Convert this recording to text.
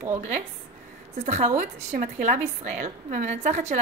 פרוגרס. זו תחרות שמתחילה בישראל, והמנצחת שלה.